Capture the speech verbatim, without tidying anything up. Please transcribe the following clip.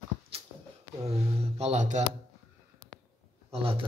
Palata. Palata.